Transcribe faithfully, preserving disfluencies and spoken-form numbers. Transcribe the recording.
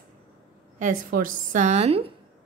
S for sun.